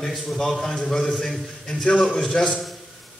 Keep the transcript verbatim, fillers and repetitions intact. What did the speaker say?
Mixed with all kinds of other things until it was just.